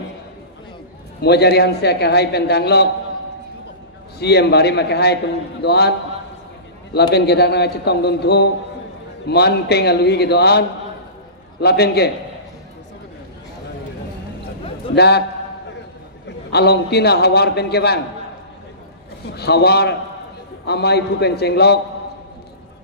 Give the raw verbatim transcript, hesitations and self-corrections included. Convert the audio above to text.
Mojari Hanse ke hai pendanglok C M bari ma ke hai tum doan lapen ke dang na chetong don thu man peng alui ke doan lapen ke dak along tina hawar pen ke bang hawar amai phu pen chenglok.